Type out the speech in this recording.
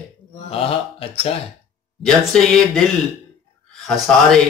अच्छा है। जब से ये दिल खसारे।